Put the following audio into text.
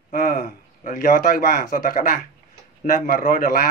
អឺយកទៅបាទសុទ្ធតែក្រដាសណា100ដុល្លារ។